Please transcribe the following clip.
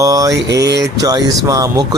હોય એ ચોઈસમાં મૂક.